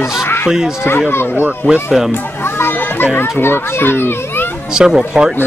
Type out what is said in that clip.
Pleased to be able to work with them and to work through several partners.